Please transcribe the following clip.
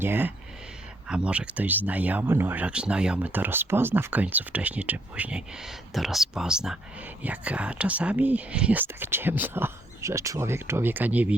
Nie? A może ktoś znajomy? No jak znajomy, to rozpozna w końcu, wcześniej czy później to rozpozna. Jak a czasami jest tak ciemno, że człowiek człowieka nie widzi.